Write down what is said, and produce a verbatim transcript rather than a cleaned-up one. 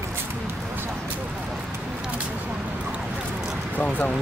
放上。